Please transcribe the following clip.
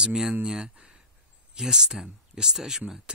Niezmiennie jestem, jesteśmy.